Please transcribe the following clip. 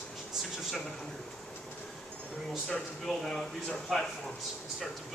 stations, 600 or 700. And then we'll start to build out, these are platforms. We'll start to build.